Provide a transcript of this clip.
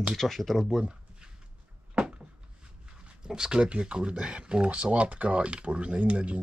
Międzyczasie teraz byłem w sklepie, kurde, po sałatka i po różne inne. Dzień.